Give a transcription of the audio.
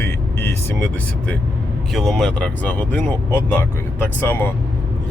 І 70 км за годину однакові. Так само.